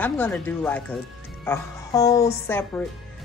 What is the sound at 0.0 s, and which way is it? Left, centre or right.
A woman's voice, centre.